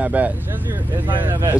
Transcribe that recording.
That bad. It's not even that bad.